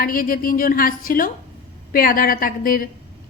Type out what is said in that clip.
দাঁড়িয়ে যে তিনজন হাসছিল, পেয়াদারা তাদের।